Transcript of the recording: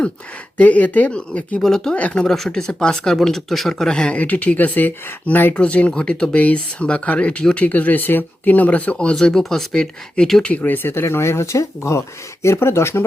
তো এতে কি বলতো, 1 নম্বর অপশনটি হচ্ছে 5 কার্বনযুক্ত শর্করা, হ্যাঁ এটি ঠিক আছে। নাইট্রোজেন ঘটিত বেস বা ক্ষার, এটিও ঠিক রয়েছে। 3 নম্বর আছে অজৈব ফসফেট, এটিও ঠিক রয়েছে। তাহলে 9-এর হচ্ছে ঘ। এরপরে 10 নম্বর।